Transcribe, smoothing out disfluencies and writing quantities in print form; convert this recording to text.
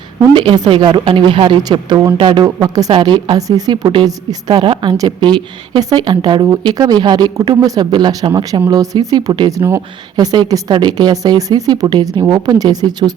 ఉంది ఎస్ఐ గారు అని విహారీ చెప్తూ ఉంటాడు. ఒక్కసారి ఆ సీసీ ఫుటేజ్ ఇస్తారా అని చెప్పి ఎస్ఐ అంటాడు. ఇక విహారీ కుటుంబ సభ్యుల సమక్షంలో సీసీ ఫుటేజ్ను ఎస్ఐకి ఇస్తాడు. ఇక ఎస్ఐ సీసీ ఫుటేజ్ని ఓపెన్ చేసి చూస్తూ.